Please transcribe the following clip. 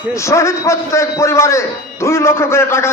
শহীদ প্রত্যেক পরিবারে 2 লক্ষ করে টাকা।